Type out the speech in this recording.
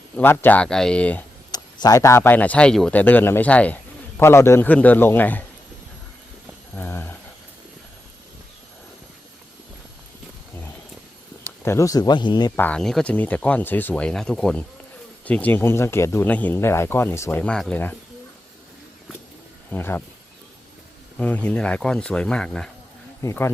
วัดจากไอ สายตาไปน่ะใช่อยู่แต่เดินน่ะไม่ใช่ เพราะเราเดินขึ้นเดินลงไง แต่รู้สึกว่าหินในป่านี้ก็จะมีแต่ก้อนสวยๆนะทุกคน จริงๆ ผมสังเกตดูนะหินหลายๆก้อนนี่สวยมากเลยนะ ครับ หินหลายๆก้อนสวยมากนะ นี่ก้อน